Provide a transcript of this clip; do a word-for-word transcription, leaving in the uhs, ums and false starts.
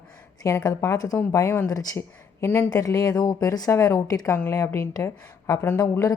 எனக்கு அதை பார்த்ததும் பயம் வந்துருச்சு. என்னன்னு தெரியலையே, ஏதோ பெருசாக வேறு ஒட்டியிருக்காங்களே அப்படின்ட்டு. அப்புறம் தான் உள்ளே.